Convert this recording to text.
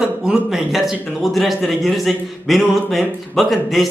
Unutmayın gerçekten o dirençlere gelirsek beni unutmayın. Bakın.